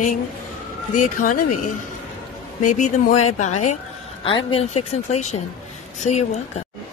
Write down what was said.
The economy. Maybe the more I buy, I'm gonna fix inflation. So you're welcome.